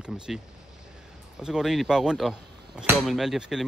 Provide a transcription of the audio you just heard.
Kan man sige. Og så går du egentlig bare rundt og slår mellem alle de her forskellige.